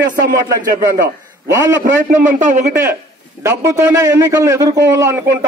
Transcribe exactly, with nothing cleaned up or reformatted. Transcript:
చేస్తాము అట్లని చెప్పాను. వాళ్ళ ప్రయత్నం అంతా ఒకటే, డబ్బుతోనే ఎన్నికలను ఎదుర్కోవాలనుకుంటా.